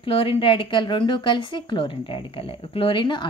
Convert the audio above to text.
Chlorine radical రెండు కలిసి chlorine radical, chlorine.